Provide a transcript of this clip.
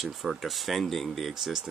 For defending the existence.